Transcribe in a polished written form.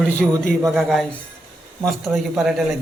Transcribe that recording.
थोडीशी होती बघा काय मस्तपैकी पराठ्याला.